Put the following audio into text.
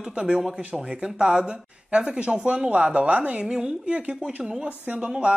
Também é uma questão requentada. Essa questão foi anulada lá na M1 e aqui continua sendo anulada.